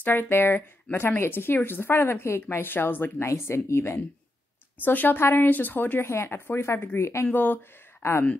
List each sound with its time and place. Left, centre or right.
0.0 s speech: left